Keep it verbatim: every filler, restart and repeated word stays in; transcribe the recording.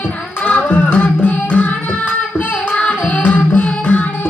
நன்னா நன்னே நானே நானே நன்னே நானே.